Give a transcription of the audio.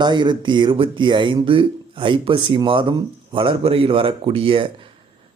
2025 ஐப்பசி மாதம் வளர்பிறையில் வரக்கூடிய.